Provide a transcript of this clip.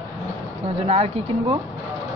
তোমার জন্য আর কি কিনবো?